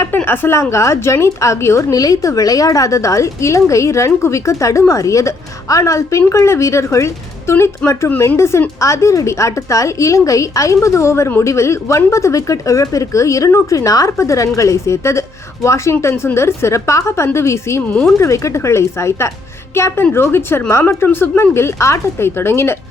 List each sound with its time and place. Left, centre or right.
0.3 s a woman's voice: left